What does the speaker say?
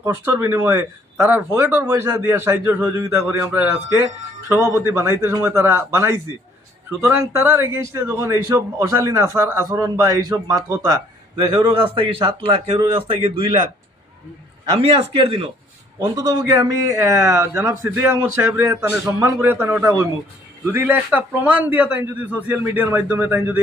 কষ্টর বিনিময়ে তারার পকেটর পয়সা দিয়ে সাহায্য সহযোগিতা করি আমরা আজকে সভাপতি বানাইতে সময় তারা বানাইছে। সুতরাং তারার এগেনস্টে যখন এইসব অশালীন আচার আচরণ বা এইসব মাত কথা যে কেউর কাছ থেকে 7 লাখ, কেউর কাছ থেকে 2 লাখ, আমি আজকের দিনও অন্ততপক্ষে আমি জনাব সিদ্দিক আহমদ সাহেবরে তানে সম্মান করে তানে ওটা কইমু, যদি একটা প্রমাণ দিয়া তাই যদি সোশ্যাল মিডিয়ার মাধ্যমে তাই যদি।